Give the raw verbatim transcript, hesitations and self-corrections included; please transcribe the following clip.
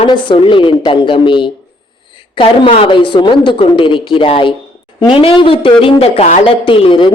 சொல் என் தங்கமே. கர்மாவை சுமந்து கொண்டிருக்கிறாய். நினைவு தெரிந்த காலத்திலிருந்து.